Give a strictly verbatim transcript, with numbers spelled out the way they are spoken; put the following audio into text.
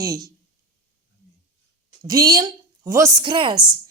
Він воскрес.